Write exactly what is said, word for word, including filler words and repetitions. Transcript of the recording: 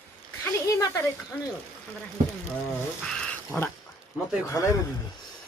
खालि यही मात्र खानु कडा। म त यो खाँदैन दिदी।